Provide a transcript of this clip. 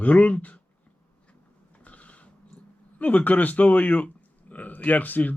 Ґрунт. Ну, використовую, як завжди.